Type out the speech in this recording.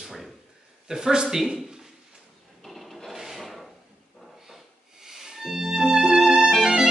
For you. The first theme.